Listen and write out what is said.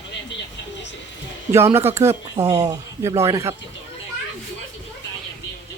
ย้อมแล้วก็เคลือบคอเรียบร้อยนะครับ